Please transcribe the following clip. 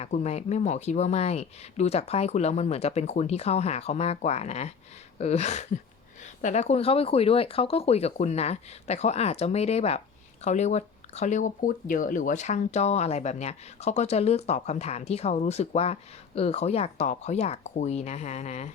คุณไหมแม่หมอคิดว่าไม่ ดูจากไพ่คุณแล้วมันเหมือนจะเป็นคุณที่เข้าหาเขามากกว่านะ เออ แต่ถ้าคุณเข้าไปคุยด้วยเขาก็คุยกับคุณนะ แต่เขาอาจจะไม่ได้แบบเขาเรียกว่าพูดเยอะหรือว่าช่างจ้ออะไรแบบเนี้ยเขาก็จะเลือกตอบคำถามที่เขารู้สึกว่า เออเขาอยากตอบเขาอยากคุยนะคะนะ